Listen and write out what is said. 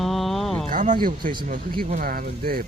까맣게 붙어 있으면 흙이구나 하는데.